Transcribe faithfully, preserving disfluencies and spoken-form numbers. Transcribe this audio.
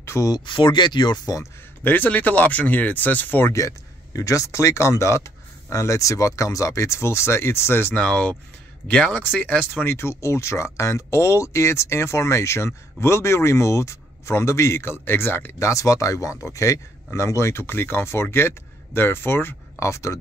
To forget your phone. There is a little option here. It says forget. You just click on that and let's see what comes up. It will say, it says now Galaxy S twenty-two Ultra and all its information will be removed from the vehicle. Exactly. That's what I want. Okay. And I'm going to click on forget. Therefore, after